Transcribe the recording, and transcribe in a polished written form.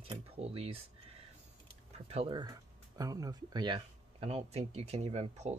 You can pull these propeller. I don't know if, oh yeah, I don't think you can even pull.